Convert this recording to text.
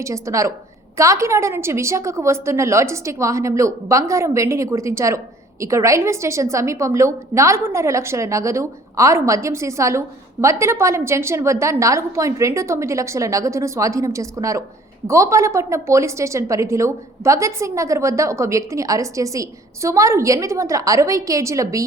చేస్తున్నారు. కాకినాడ నుంచి విశాఖకు వస్తున్న లాజిస్టిక్ వాహనంలో బంగారం, వెండిని గుర్తించారు. ఇక రైల్వే స్టేషన్ సమీపంలో 4.5 లక్షల నగదు, 6 మద్యం సీసాలు, మద్దిలపాలెం జంక్షన్ వద్ద 4.29 లక్షల నగదును స్వాధీనం చేసుకున్నారు. గోపాలపట్నం పోలీస్ స్టేషన్ పరిధిలో భగత్ సింగ్ నగర్ వద్ద ఒక వ్యక్తిని అరెస్ట్ చేసి సుమారు 860 కేజీల బియ్యం.